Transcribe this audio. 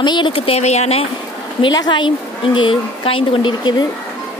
சமையலுக்கு தேவையான மிளகாயும் இங்கு காய்ந்து கொண்டிருக்கிறது.